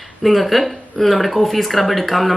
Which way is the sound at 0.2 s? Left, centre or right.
Centre.